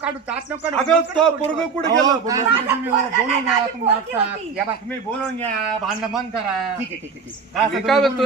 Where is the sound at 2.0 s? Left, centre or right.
Centre.